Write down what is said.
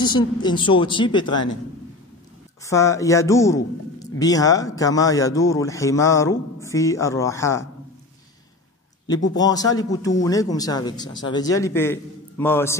Zis inn sorti pe trene. فيدور بها كما يدور الحمار في الرحى. Li pou pran sa, li pou tourne koumsa avek sa. Savedir li pe marse.